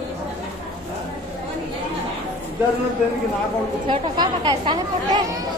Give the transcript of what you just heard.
छोटा पापा कैसा है पोटे?